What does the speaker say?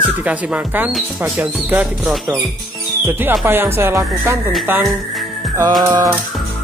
Dikasih makan, sebagian juga dikerodong. Jadi apa yang saya lakukan tentang